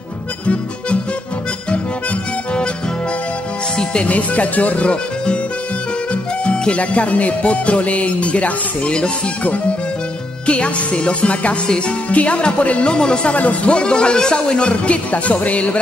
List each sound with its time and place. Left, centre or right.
3.7 s speech: left
6.4 s music: left
6.8 s speech: left
13.4 s speech: left
13.7 s speech: left